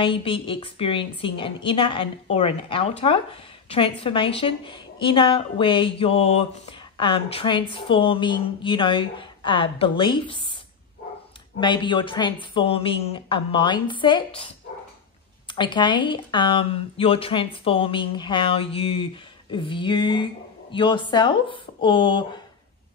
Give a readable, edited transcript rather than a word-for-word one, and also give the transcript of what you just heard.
Be experiencing an inner and or an outer transformation. Inner, where you're transforming, you know, beliefs. Maybe you're transforming a mindset, okay? You're transforming how you view yourself or